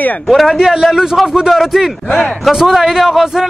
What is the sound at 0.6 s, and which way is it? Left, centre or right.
A man's voice, centre.